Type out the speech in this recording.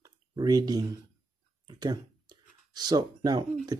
reading. Okay, so now the